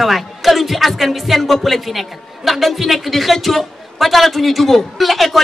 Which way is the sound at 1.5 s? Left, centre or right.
Centre.